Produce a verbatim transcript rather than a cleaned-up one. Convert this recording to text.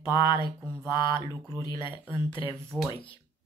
Pare cumva lucrurile între voi.